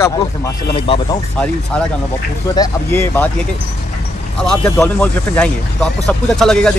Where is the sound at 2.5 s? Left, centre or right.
Centre.